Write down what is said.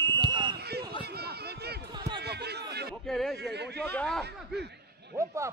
Vamos querer, gente, vamos jogar. Opa!